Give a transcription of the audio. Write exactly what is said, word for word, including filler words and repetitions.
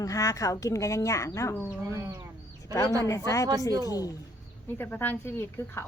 หาข้าวกินก็ยังยากเนาะ โอ้ย แม่น สิไปเอาเงินในไสไปซื้อที่ มีแต่ประทังชีวิตคือเขา